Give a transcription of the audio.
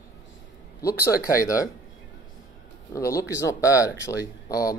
Looks okay though. The look is not bad actually. Oh,